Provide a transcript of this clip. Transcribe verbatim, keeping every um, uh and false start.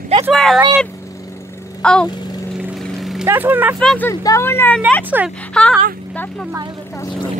That's where I live. Oh, that's where my friends live. That's where our next live. Ha ha. That's where my live. That's where.